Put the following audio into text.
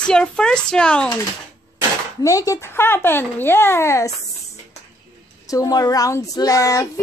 Your first round. Make it happen. Yes. Two more rounds left.